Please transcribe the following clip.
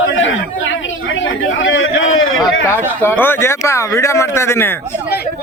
ಓ Jayappa, video ಮಾಡ್ತಾ ಇದೀನಿ.